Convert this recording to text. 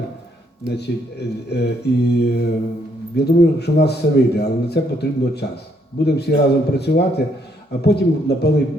Значить, і я думаю, що у нас все вийде, але на це потрібно час. Будемо всі разом працювати, а потім, напевно,